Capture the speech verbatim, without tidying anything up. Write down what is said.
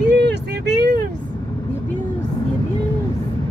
Abuse, the abuse. The abuse, the abuse.